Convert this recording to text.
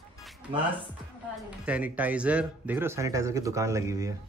Mask, sanitiser, देख रहे हो सैनिटाइजर की दुकान लगी हुई है।